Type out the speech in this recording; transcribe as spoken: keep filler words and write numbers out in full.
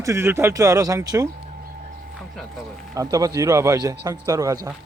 상추 니들 딸 줄 알아, 상추? 상추 안 따봐요. 안 따봤지? 이리 와봐. 이제 상추 따러 가자.